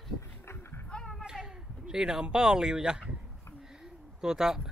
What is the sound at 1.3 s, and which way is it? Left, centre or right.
Speech, centre.